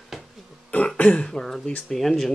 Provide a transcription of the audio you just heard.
Or at least the engine.